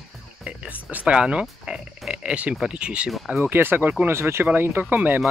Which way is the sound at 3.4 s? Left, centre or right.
Right.